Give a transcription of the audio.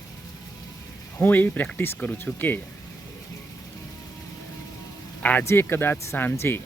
હું એવી પ્રેક્ટિસ કરું છું કે આજે કદાચ સાંજે.